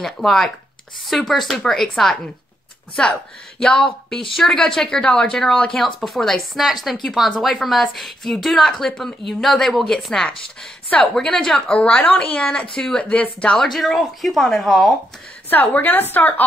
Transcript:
Like, super, super exciting. So, y'all, be sure to go check your Dollar General accounts before they snatch them coupons away from us. If you do not clip them, you know they will get snatched. So, we're going to jump right on in to this Dollar General couponing haul. So, we're going to start